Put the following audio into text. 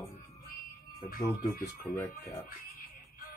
Bill Duke is correct that.